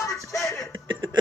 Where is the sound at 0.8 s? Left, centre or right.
Right.